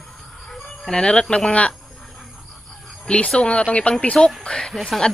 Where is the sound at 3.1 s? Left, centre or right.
Left; by 5.0 s centre.